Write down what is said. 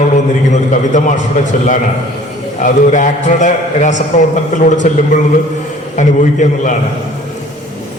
വന്നിരിക്കുന്നത് കവിത മാഷുടെ ചൊല്ലാനാണ്. അത് ഒരു ആക്ടറുടെ രാസപ്രവർത്തനത്തിലൂടെ ചെല്ലുമ്പോഴത് അനുഭവിക്കുക എന്നുള്ളതാണ്.